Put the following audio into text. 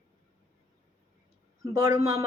বড় মামা।